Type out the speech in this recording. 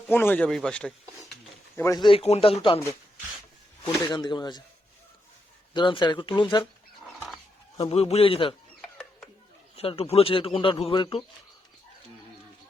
কোন হয়ে যাবে এই পাশটায়। এবারে শুধু এই কোনটা শুধু টানবে, কোনটা এখান থেকে মনে আছে। দাঁড়ান স্যার, একটু তুলুন স্যার। হ্যাঁ, বুঝে গেছি স্যার। স্যার একটু ভুল হচ্ছে, একটু কোনটা ঢুকবে একটু।